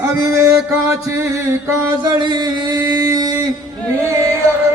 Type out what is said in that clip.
अविवेकाची काजळी. मी.